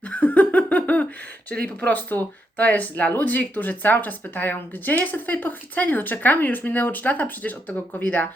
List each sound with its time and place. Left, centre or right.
0.1 s giggle: left
1.5 s speech: left